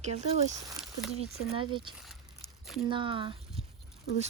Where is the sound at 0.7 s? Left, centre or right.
Centre.